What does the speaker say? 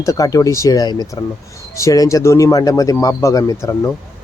काठेवाडी शेळ्या आहे मित्रांनो. शेळ्यांच्या दोन्ही मांड्यामध्ये माप बघा मित्रांनो.